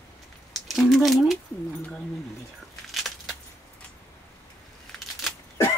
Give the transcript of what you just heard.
Engañame, engañame.